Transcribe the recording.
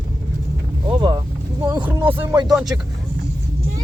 Ова! Ну, хреносий майданчик.